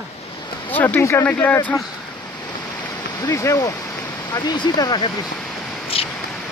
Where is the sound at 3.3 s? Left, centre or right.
Left.